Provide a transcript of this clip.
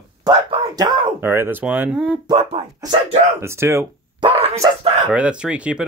Bye-bye, down! All right, that's one. Bye-bye. I said two! That's two. Bye, I said stop! All right, that's three. Keep it